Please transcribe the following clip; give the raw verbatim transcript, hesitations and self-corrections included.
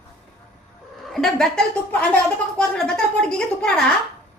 இந்த வெத்தலை துப்பு, அந்த அந்த பக்கம் கோரல வெத்தலை போட்டு கீங்க துப்புறாடா.